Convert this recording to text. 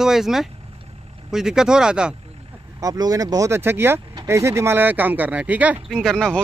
हुआ इसमें कुछ दिक्कत हो रहा था? आप लोगों ने बहुत अच्छा किया, ऐसे दिमाग लगा काम करना है, ठीक है। करना हो।